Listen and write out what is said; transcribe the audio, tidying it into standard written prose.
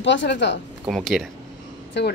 ¿Puedo hacer todo? Como quieras. Seguro.